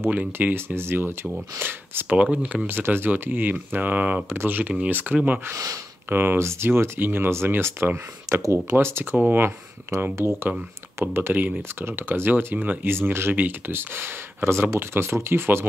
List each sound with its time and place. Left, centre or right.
0.1 s speech: right
2.3 s speech: centre
2.6 s speech: right
8.3 s speech: right
8.7 s speech: right
9.1 s speech: right
9.4 s speech: right